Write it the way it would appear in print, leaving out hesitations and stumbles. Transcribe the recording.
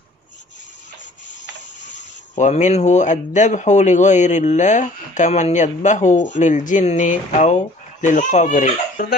Wa minhu ad-dabhu li ghairillah kaman yadbahu lil jinni au lil qabri.